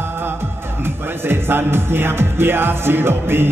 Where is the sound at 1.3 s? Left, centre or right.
Right.